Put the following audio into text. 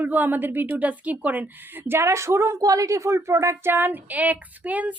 আমাদের ভিডিওটা স্কিপ করেন। যারা showroom quality full product চান, এক্সপেন্সিভ।